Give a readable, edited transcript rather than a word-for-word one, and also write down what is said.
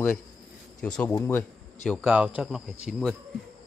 Chiều sâu 40, chiều cao chắc nó phải 90.